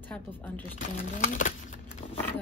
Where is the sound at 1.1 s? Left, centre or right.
Left.